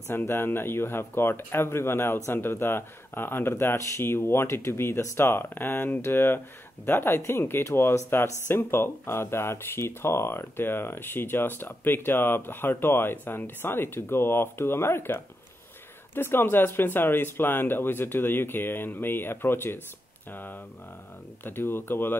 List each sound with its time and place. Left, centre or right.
0.1 s speech: left
21.5 s speech: left